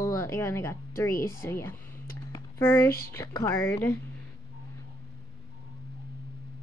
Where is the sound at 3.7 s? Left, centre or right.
Centre.